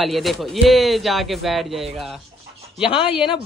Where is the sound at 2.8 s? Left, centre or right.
Centre.